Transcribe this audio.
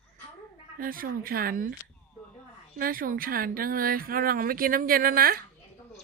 น่าสงสาร น่าสงสารจังเลยคราวหลังไม่กินน้ำเย็นแล้วนะ